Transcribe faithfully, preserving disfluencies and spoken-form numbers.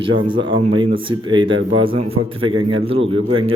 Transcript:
Kucağınıza almayı nasip eyler. Bazen ufak tefek engeller oluyor. Bu engel